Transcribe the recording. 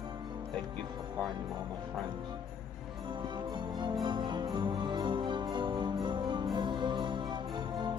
Thank you for finding all my friends.